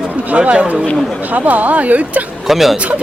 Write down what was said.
10장을 여기 있는 거야. 봐봐, 10장. 그러면.